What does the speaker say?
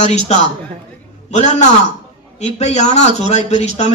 रिश्ता? बोला ना, इब्बे आणा छोरा, इब्बे रिश्ता।